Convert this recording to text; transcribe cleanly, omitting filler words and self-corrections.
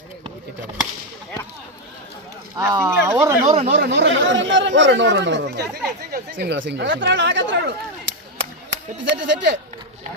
ആ, ഒരു run, ഒരു run, ഒരു run, ഒരു run, ഒരു run, ഒരു run, ഒരു run. Single, single, single. Set, set, set.